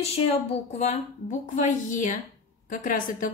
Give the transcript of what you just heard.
Следующая буква, буква Е, как раз эта